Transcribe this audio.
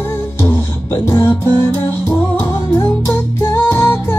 Panapanahon ng pagkaka.